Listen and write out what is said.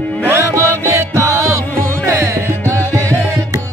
मैं मंगता हूँ मैं।